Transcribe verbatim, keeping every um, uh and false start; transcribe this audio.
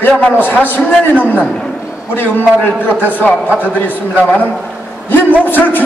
그야말로 사십 년이 넘는 우리 은마를 비롯해서 아파트들이 있습니다만은 이 몹쓸.